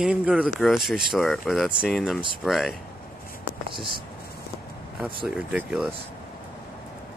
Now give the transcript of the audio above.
Can't even go to the grocery store without seeing them spray. It's just absolutely ridiculous.